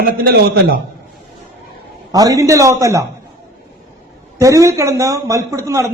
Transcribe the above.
പഠനത്തിന്റെ ലോകത്തല്ല, അറിവിന്റെ ലോകത്തല്ല, തെരുവിൽ കിടന്ന് മൽപ്പിടുത്തം നടന്ന.